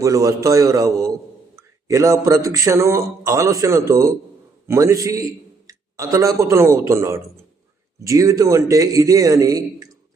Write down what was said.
వస్తాయో రావో, ఇలా ప్రతిక్షణం ఆలోచనతో మనిషి అతలాకుతలం అవుతున్నాడు. జీవితం అంటే ఇదే అని.